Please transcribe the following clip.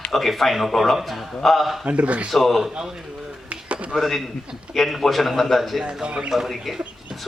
Okay, fine, no problem. So விருதின் end போர்ஷனுக்கு வந்தாச்சு நம்ம பகுதிக்கு.